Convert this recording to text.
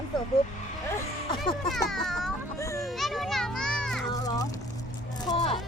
เสิร์ฟปุ๊บ แม่ดูหนาวมาก เอาเหรอ พ่อ